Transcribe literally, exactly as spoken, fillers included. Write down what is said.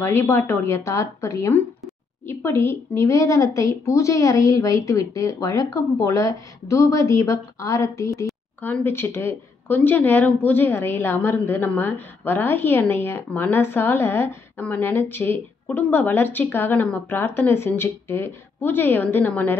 வழிபாட்டோடைய தாற்பயம். இப்படி நிவேதனத்தை பூஜை அறையில் வைத்துவிட்டு வழக்கம் போல தூப தீப ஆரத்தி காண்பிச்சுட்டு கொஞ்ச நேரம் பூஜை அறையில் அமர்ந்து நம்ம வராகி அன்னையை மனசால நம்ம நினச்சி குடும்ப வளர்ச்சிக்காக நம்ம பிரார்த்தனை செஞ்சுக்கிட்டு பூஜையை வந்து நம்ம நிற.